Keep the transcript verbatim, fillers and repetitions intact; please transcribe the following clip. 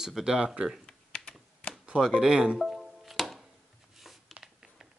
Adapter. Plug it in.